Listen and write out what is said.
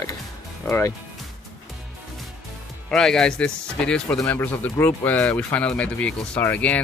All right. All right, guys, this video is for the members of the group. We finally made the vehicle start again.